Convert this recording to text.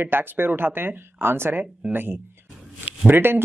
Tax payer उठाते हैं? Answer है नहीं। ब्रिटेन।